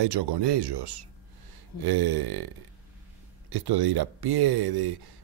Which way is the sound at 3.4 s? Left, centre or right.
Right.